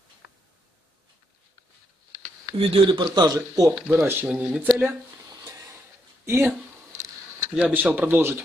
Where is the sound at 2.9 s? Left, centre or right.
Right.